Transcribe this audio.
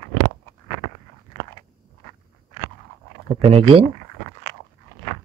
Open again.